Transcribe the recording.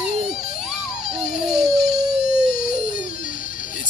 It's